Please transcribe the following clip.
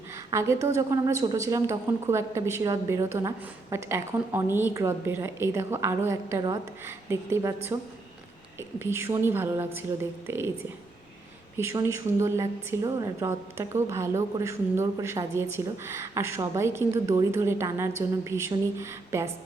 আগে তো যখন আমরা ছোটো ছিলাম তখন খুব একটা বেশি রথ বেরোতো না, বাট এখন অনেক রথ বের হয়। এই দেখো আরও একটা রথ দেখতেই পাচ্ছ, ভীষণই ভালো লাগছিল দেখতে। এই যে ভীষণই সুন্দর লাগছিল, রথটাকেও ভালো করে সুন্দর করে সাজিয়েছিল। আর সবাই কিন্তু দড়ি ধরে টানার জন্য ভীষণই ব্যস্ত।